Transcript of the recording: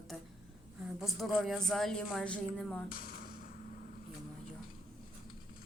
Бо здоров'я взагалі майже і нема. Йо-моє.